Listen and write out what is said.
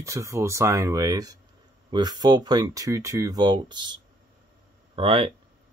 Beautiful sine wave with 4.22 volts, right?